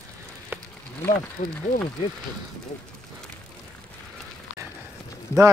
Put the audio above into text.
У нас футбол, здесь футбол. Да.